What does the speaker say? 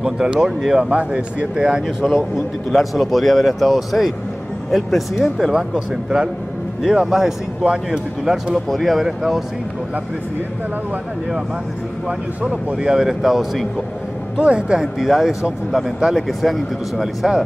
Contralor lleva más de 7 años, solo un titular solo podría haber estado 6. El presidente del Banco Central lleva más de 5 años y el titular solo podría haber estado 5. La presidenta de la aduana lleva más de 5 años y solo podría haber estado 5. Todas estas entidades son fundamentales que sean institucionalizadas.